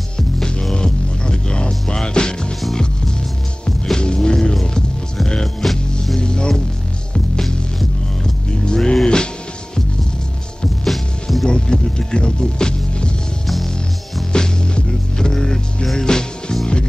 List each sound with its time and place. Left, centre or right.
0.7 s music: left
4.0 s music: left
6.1 s music: left
8.2 s music: centre
10.8 s music: centre
11.4 s music: left
14.3 s music: centre